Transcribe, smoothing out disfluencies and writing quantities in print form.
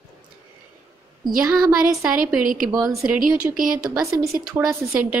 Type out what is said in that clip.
यहाँ हमारे सारे पेड़े के बॉल्स रेडी हो चुके हैं। तो बस हम इसे थोड़ा सा सेंटर